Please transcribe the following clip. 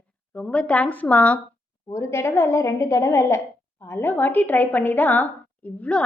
ரொம்ப தேங்க்ஸ்மா. ஒரு தடவை இல்லை, ரெண்டு தடவை இல்லை, பல வாட்டி ட்ரை பண்ணி தான் இவ்வளோ.